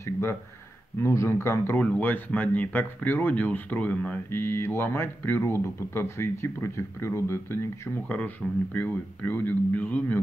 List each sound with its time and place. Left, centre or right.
0.0 s speech: left
1.8 s speech: left
4.3 s speech: left
8.4 s speech: centre
8.7 s speech: left